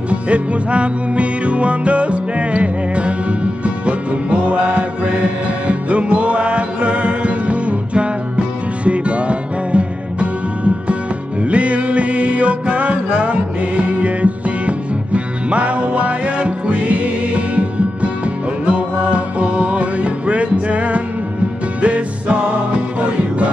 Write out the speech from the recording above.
It was hard for me to understand, but the more I've read, the more I've learned who tried to save our land. Liliuokalani, yes, she's my Hawaiian queen. Aloha, oh, you Britain, this song for you.